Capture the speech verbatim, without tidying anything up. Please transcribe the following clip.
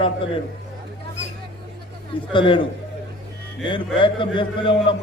మాట్లాడతలేడు, ఇస్తలేడు. నేను ప్రయత్నం చేస్తూనే ఉన్నా.